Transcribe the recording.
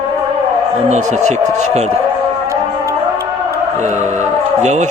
Ondan sonra çektik çıkardık. Yavaş.